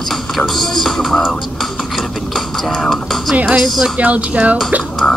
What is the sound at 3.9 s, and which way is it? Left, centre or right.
Speech, right.